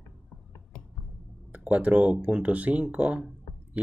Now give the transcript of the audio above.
4.5.